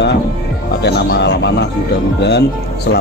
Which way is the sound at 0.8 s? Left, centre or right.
Left.